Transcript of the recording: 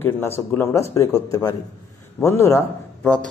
কীটনাশকগুলো আমরা স্প্রে করতে পারি। বন্ধুরা, প্রথম